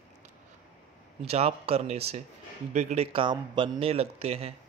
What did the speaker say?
जाप करने से बिगड़े काम बनने लगते हैं।